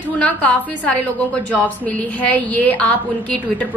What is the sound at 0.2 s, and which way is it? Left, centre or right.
A woman's voice, centre.